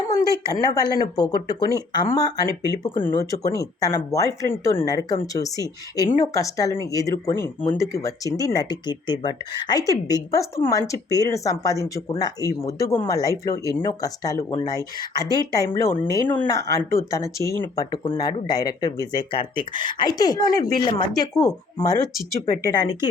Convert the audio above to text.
ముందే కన్న వాళ్ళను పోగొట్టుకుని అమ్మ అని పిలుపుకు నోచుకొని తన బాయ్ ఫ్రెండ్తో నరకం చూసి ఎన్నో కష్టాలను ఎదుర్కొని ముందుకు వచ్చింది నటి కీర్తి భట్. అయితే బిగ్ బాస్తో మంచి పేరును సంపాదించుకున్న ఈ ముద్దుగుమ్మ లైఫ్లో ఎన్నో కష్టాలు ఉన్నాయి. అదే టైంలో నేనున్నా అంటూ తన చేయిని పట్టుకున్నాడు డైరెక్టర్ విజయ్ కార్తిక్. అయితే వీళ్ళ మధ్యకు మరో చిచ్చు పెట్టడానికి.